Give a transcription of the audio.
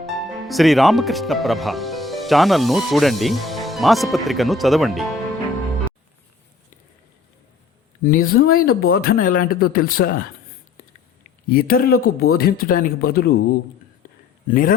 శ్రీ రామకృష్ణ ప్రభ ఛానల్ను చూడండి, మాసపత్రికను చదవండి. నిజమైన బోధన ఎలాంటిదో తెలుసా? ఇతరులకు బోధించడానికి బదులు.